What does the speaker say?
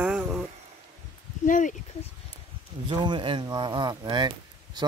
No, it's because... Zoom it in like that, right? So.